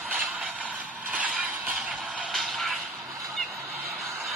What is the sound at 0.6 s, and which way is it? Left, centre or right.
Vehicle, right.